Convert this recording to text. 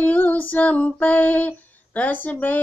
Sampai tasbih.